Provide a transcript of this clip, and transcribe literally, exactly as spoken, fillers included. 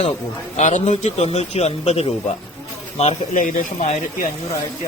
നോക്കൂ, അറുന്നൂറ്റി തൊണ്ണൂറ്റി ഒൻപത് രൂപ. മാർക്കറ്റിൽ ഏകദേശം ആയിരത്തി അഞ്ഞൂറ് ആയിരത്തി.